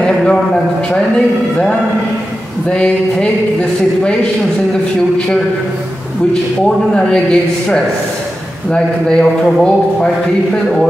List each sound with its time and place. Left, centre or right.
0.1 s speech: centre
6.6 s speech: centre